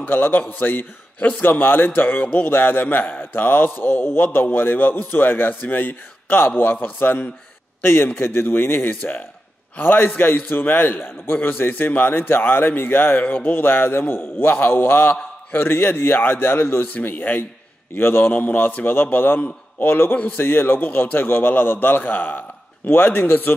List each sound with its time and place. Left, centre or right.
0.0 s a man's voice: left
13.2 s speech: left
13.5 s a man's voice: left
18.2 s a man's voice: left